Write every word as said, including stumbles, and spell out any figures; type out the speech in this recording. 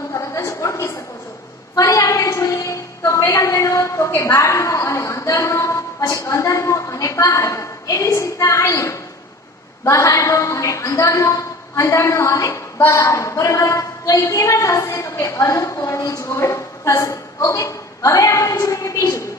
તરત જ ઓળખી શકો છો. ફરી આપણે જોઈએ તો પહેલા તેનો તો કે બહારનો અને અંદરનો, પછી અંદરનો અને બહારનો. એવી જ રીતના અહીંયા બહારનો અને અંદરનો, અંદરનો અને બહારનો, બરાબર? તો એ કેવા થશે? તો કે અનુકોણની જોડ થશે. ઓકે, હવે આપણે જોઈએ બીજું.